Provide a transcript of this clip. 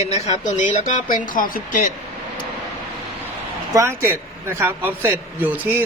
นะครับ ตัวนี้แล้วก็เป็นขอบ 17 กว้าง 7 นะครับ offset อยู่ที่